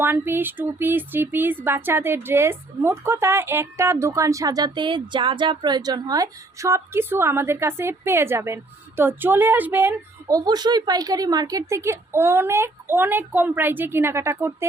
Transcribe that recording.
One piece, two piece, three piece, বাচ্চাদের dress, মোট কথা একটা দোকান সাজাতে যা যা প্রয়োজন হয় সব কিছু আমাদের কাছে পেয়ে যাবেন। তো চলে আসবেন অবশ্যই পাইকারি মার্কেট থেকে অনেক অনেক কম প্রাইজে কেনাকাটা করতে।